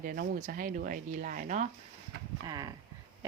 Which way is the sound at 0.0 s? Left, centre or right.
Right.